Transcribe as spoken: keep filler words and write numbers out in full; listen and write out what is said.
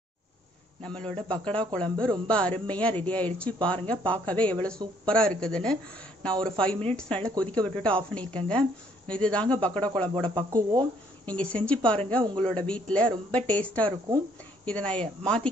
நம்மளோட பக்கடா குழம்பு ரொம்ப அருமையாக ரெடி ஆயிடுச்சு. பாருங்கள், பார்க்கவே எவ்வளோ சூப்பராக இருக்குதுன்னு. நான் ஒரு ஃபைவ் மினிட்ஸ் நல்லா கொதிக்க விட்டுட்டு ஆஃப் பண்ணியிருக்கேங்க. இதுதாங்க பக்கடா குழம்போட பக்குவம். நீங்கள் செஞ்சு பாருங்கள், உங்களோட வீட்டில் ரொம்ப டேஸ்ட்டாக இருக்கும். இதை நான் மாற்றி.